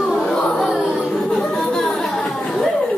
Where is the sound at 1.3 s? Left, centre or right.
Centre.